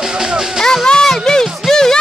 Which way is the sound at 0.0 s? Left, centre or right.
Centre.